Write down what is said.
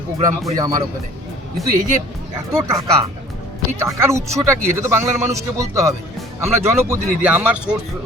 Programme করি আমার ওখানে। কিন্তু এই যে এত টাকা, এই টাকার উৎসটা কি, এটা তো বাংলার মানুষকে বলতে হবে। আমরা জনপ্রতিনিধি, আমার সোর্স।